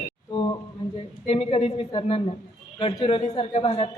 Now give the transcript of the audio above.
तो म्हणजे ते मी कधीच विसरणार नाही. गडचिरोलीसारख्या भागात.